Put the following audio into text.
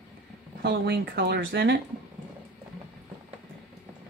Halloween colors in it.